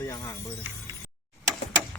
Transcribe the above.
ระยะห่างเบอร์